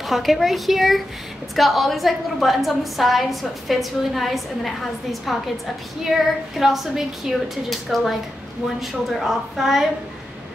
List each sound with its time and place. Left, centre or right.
0.0 s a woman's voice: centre